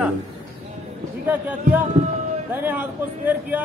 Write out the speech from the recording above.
ठीक है, क्या किया? दाहिने हाथ को स्क्वेयर किया।